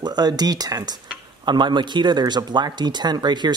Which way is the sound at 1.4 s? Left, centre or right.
Right.